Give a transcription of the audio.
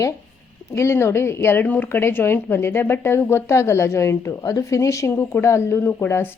ಇಲ್ಲಿ ನೋಡಿ, 2-3 ಕಡೆ ಜಾಯಿಂಟ್ ಬಂದಿದೆ, ಬಟ್ ಅದು ಗೊತ್ತಾಗಲ್ಲ ಜಾಯಿಂಟು. ಅದು ಫಿನಿಶಿಂಗು ಕೂಡ ಅಲ್ಲೂ ಕೂಡ ಅಷ್ಟೇ.